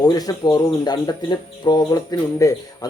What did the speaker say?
Ovulation problem ഉണ്ട്, അണ്ടത്തിന് പ്രോബ്ലത്തിനുണ്ട്.